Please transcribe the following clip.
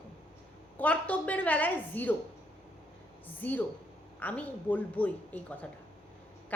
কর্তব্যের বেলায় zero zero. আমি বলবোই এই কথাটা।